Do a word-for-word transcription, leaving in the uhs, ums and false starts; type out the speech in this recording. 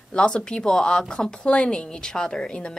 Lots of people are complaining each other in the.